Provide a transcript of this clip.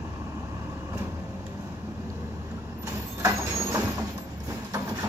(no speech)